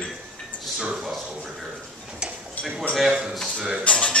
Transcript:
Surplus over here. Think what happens to that company.